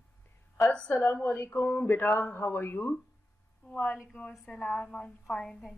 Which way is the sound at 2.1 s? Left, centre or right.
Left.